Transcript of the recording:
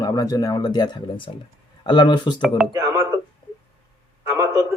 আপনার জন্য আল্লাহ দেওয়া থাকলো ইনশাল্লাহ। আল্লাহ আপনাকে সুস্থ করুক। আমার তো।